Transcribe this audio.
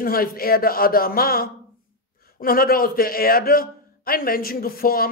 Heißt Erde Adama. Und dann hat er aus der Erde einen Menschen geformt.